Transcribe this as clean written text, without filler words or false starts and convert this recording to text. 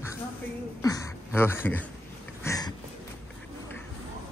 Not for you.